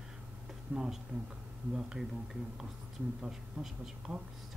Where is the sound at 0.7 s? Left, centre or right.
Right.